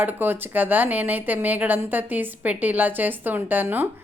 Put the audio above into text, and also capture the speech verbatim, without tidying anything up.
వాడుకోవచ్చు కదా. నేనైతే మేగడంతా తీసి పెట్టి ఇలా చేస్తూ ఉంటాను.